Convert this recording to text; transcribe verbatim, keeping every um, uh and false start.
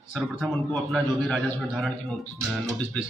सर्वप्रथम उनको अपना जो भी राजस्व निर्धारण की नोटिस।